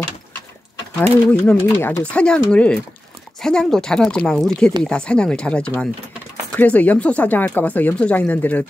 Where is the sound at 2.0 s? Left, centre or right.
Centre.